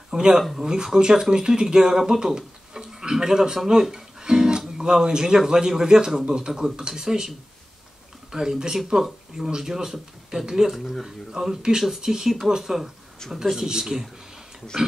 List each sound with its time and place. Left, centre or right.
0.1 s speech: centre